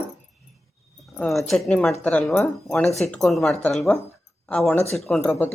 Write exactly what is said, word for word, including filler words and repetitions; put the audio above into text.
ಚಟ್ನಿ ಮಾಡ್ತಾರಲ್ವ, ಒಣಗಿಸಿಟ್ಕೊಂಡು ಮಾಡ್ತಾರಲ್ವ, ಆ ಒಣಗಿಸಿಟ್ಕೊಂಡಿರೋ ಬದಲು.